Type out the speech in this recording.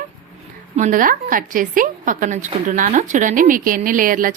ముందుగా కట్ చేసి పక్కన ఉంచుకుంటున్నాను. చూడండి, మీకు ఎన్ని లేయర్ల.